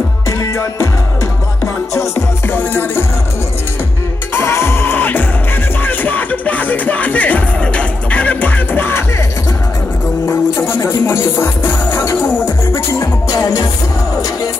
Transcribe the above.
Million. Batman just touched down in the airport. Everybody party, party, party! Everybody party! Chopper make money fast. Top food, rich in my brand.